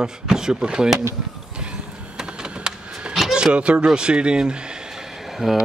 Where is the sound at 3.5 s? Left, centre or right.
Right.